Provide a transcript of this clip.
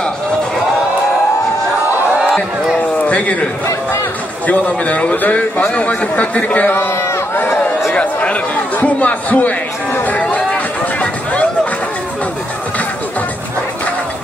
되기를 기원합니다. 여러분들 많은 관심 부탁드릴게요. 푸마 스웩.